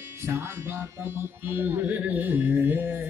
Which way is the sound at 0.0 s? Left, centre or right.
Right.